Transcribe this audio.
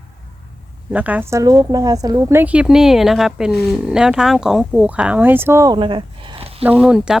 นะคะ สรุปนะคะ สรุปในคลิปนี้นะคะ เป็นแนวทางของปู่ขาวให้โชคนะคะ น้องนุ่นจับ